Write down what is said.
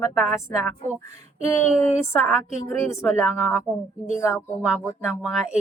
Mataas na ako. Eh, sa aking reels, wala nga akong, hindi nga ako umabot ng mga